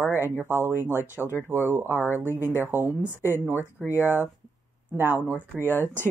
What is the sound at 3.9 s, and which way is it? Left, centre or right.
Speech, right.